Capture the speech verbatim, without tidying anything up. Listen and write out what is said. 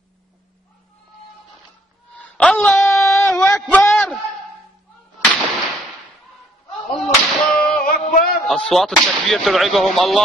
الله أكبر، الله أكبر. أصوات التكبير ترعبهم. الله.